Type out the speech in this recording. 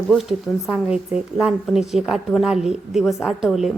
गोष्टीतून सांगायचे, लहानपणीची एक आठवण आली, दिवस आठवले.